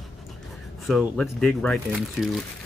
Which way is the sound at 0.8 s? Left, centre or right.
Centre.